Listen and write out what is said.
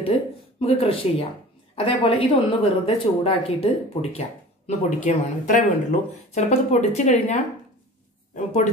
നമുക്ക് ക്രഷ് ചെയ്യാം. അതേപോലെ ഇതൊന്ന് വെറുതെ ചൂടാക്കിയിട്ട് പൊടിക്കാം. ഒന്ന് പൊടിക്കുകയും വേണം, ഇത്രേ വേണ്ടുള്ളൂ. ചിലപ്പോൾ അത് പൊടിച്ച് കഴിഞ്ഞാൽ.